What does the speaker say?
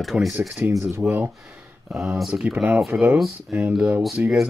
2016s as well. So keep an eye out for those, and we'll see you guys.